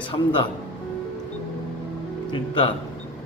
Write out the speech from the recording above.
3단, 1단.